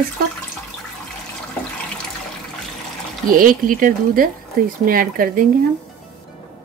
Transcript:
इसको। ये 1 लीटर दूध है तो इसमें ऐड कर देंगे हम।